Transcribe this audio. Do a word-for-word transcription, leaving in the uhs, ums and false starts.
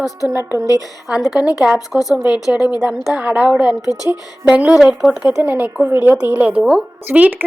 వస్తున్నట్టుంది. అందుకని క్యాబ్స్ కోసం వెయిట్ చేయడం ఇదంతా హడావుడి అనిపించి బెంగళూరు ఎయిర్పోర్ట్కి అయితే నేను ఎక్కువ వీడియో తీయలేదు. స్వీట్.